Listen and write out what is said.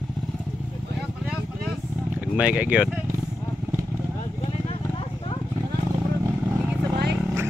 Gagmay kay gyud.